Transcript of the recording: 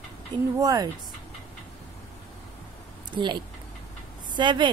In words like 7.